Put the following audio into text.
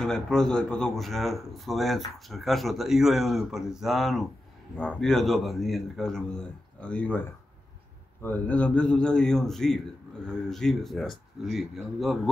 Me prozvali po tom Slovencu, košarkašu, igrao je on i u Partizanu, bio je dobar, nije da kažemo da je, ali igrao je. To je, ne znam da li je on živ, da li je živ, Jeste. Živ, jel, dobro.